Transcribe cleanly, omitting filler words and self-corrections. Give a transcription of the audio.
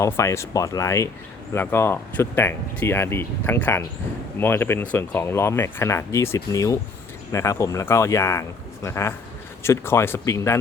อมไฟสปอตไลท์แล้วก็ชุดแต่ง TRD ทั้งคันไม่ว่าจะเป็นส่วนของล้อแม็กขนาด 20 นิ้ว นะครับผมแล้วก็ยางนะฮะชุดคอยสปริงด้าน